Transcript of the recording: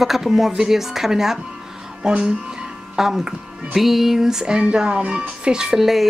A couple more videos coming up on beans and fish fillet.